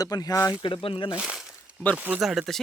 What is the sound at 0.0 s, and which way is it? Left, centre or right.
Speech, left.